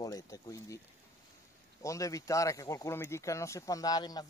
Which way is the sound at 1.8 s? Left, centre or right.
Centre.